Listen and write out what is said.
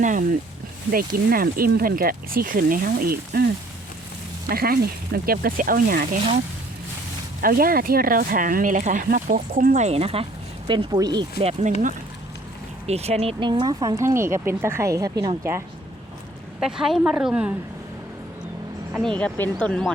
น้ำได้กินน้ำอิ่มเพิ่นก็สิขึ้นให้เฮาอีก นะคะนี่น้องเจี๊ยบก็สิเอาหญ้าที่เฮา เอาหญ้าที่เราถางนี่แหละค่ะ มาปกคลุมไว้นะคะ เป็นปุ๋ยอีกแบบหนึ่งเนาะ อีกชนิดหนึ่งมาฟังทางนี้ก็เป็นตะไคร่ค่ะพี่น้องจ๋า ตะไคร้มะรุม อันนี้ก็เป็นต้นหม่อน